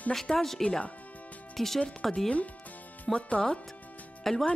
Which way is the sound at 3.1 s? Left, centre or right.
Left.